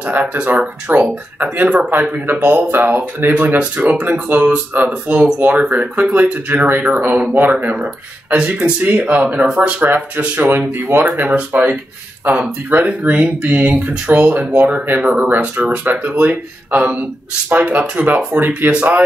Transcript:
To act as our control. At the end of our pipe, we had a ball valve enabling us to open and close the flow of water very quickly to generate our own waterhammer. As you can see in our first graph, just showing the waterhammer spike, the red and green being control and waterhammer arrestor respectively, spike up to about 40 psi.